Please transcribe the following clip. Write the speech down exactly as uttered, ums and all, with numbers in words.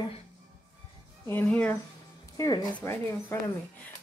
In here, here it is right here in front of me.